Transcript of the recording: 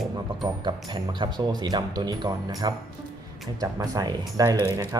มาประกอบกับแผ่นบังคับโซ่สีดำตัวนี้ก่อนนะครับ ให้จับมาใส่ได้เลยนะครับ